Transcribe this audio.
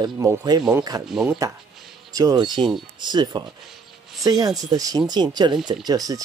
猛挥猛砍猛打，究竟是否这样子的行径就能拯救世界？